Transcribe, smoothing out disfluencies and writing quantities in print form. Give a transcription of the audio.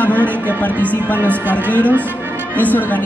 Labor en que participan los cargueros es organizar.